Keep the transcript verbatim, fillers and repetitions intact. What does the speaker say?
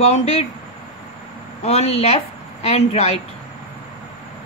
Bounded on left and right.